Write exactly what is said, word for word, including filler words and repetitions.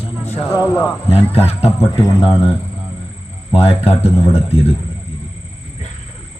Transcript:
ഞാൻ കഷ്ടപ്പെട്ടുകൊണ്ടാണ് വായക്കാട്ട് നിന്ന് ഇവിടെ എത്തിയത്.